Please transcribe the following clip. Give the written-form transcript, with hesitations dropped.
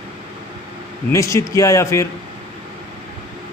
निश्चित किया या फिर।